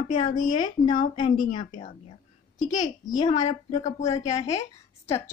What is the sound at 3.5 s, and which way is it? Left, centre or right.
Speech, left.